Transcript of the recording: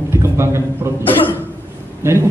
Dikembangkan perutnya. Nah ini.